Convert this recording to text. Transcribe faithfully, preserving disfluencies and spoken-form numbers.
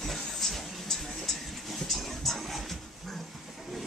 Tonight at ten on T N T.